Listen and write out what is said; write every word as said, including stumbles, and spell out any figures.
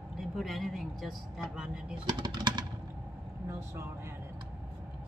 Didn't put anything, just that one and this one. No salt added.